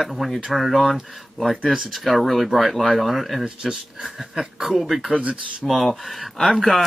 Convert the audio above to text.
And when you turn it on like this, it's got a really bright light on it, and it's just cool because it's small. I've got